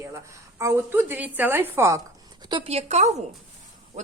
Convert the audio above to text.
А отут, дивіться, лайфхак. Хто п'є каву,